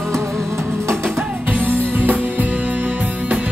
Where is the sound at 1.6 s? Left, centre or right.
Right.